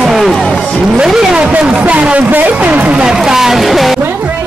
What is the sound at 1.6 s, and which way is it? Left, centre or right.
Speech, centre.